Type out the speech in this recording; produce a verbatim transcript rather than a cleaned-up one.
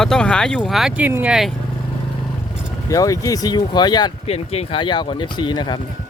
เราต้องหาอยู่หากินไง เดี๋ยวอีกกี้ซียูขออนุญาตเปลี่ยนเกงขายาวก่อน FC นะครับ